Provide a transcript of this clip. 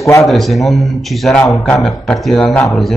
Squadre, se non ci sarà un cambio a partire dal Napoli, se